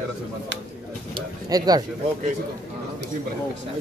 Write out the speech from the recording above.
Edgar. Ok.